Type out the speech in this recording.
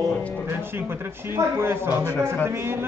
3 5 3 5, sono 7000.